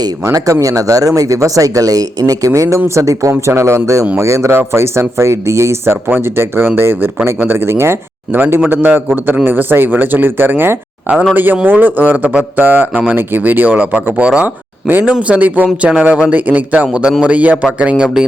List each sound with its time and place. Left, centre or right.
0.5 s speech: right
2.7 s a man's voice: right
14.8 s a man's voice: right; by 18.3 s centre